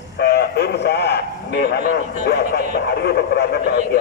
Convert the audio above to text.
ඒ නිසා මේ හැම දෙයක්වත් හරියට කරන්නට හැකියාව.